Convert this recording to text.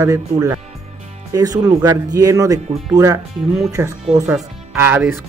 De Tula. Es un lugar lleno de cultura y muchas cosas a descubrir.